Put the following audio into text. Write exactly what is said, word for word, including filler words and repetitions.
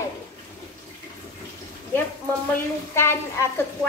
Dia memerlukan uh, kekuatan.